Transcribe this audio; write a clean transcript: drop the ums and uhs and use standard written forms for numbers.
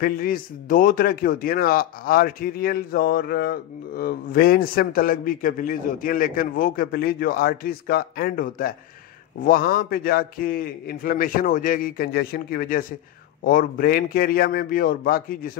Capillaries दो तरह की होती है ना, आर्टीरियल्स और वेन से मुतल्लिक भी कैपिलरीज होती हैं, लेकिन वो कैपिलरीज जो आर्टरीज का एंड होता है वहाँ पे जाके इन्फ्लेमेशन हो जाएगी कंजेशन की वजह से, और ब्रेन के एरिया में भी और बाकी जिस्म।